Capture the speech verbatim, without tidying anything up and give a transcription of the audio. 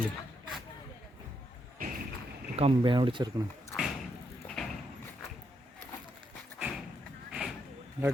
കമ്പിയാണ് പിടിച്ചെടുക്കണത്.